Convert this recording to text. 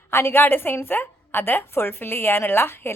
Anika designs അത് fulfil ചെയ്യാനുള്ള.